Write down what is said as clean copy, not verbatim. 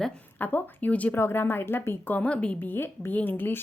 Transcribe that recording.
അപ്പോൾ UG programme ആയിട്ടുള്ള BCom, BBA, BA English.